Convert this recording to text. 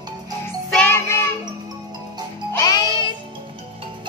7, 8.